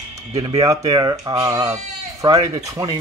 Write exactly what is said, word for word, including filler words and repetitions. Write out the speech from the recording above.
I'm gonna be out there uh, Friday the